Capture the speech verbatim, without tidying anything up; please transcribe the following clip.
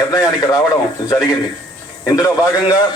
నిర్ణయానికి రావడం జరిగింది. ఇందులో భాగంగా.